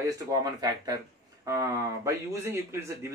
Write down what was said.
Highest common factor by using Euclid's.